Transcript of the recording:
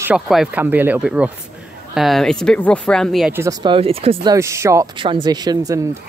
Shockwave can be a little bit rough. It's a bit rough around the edges, I suppose. It's because of those sharp transitions and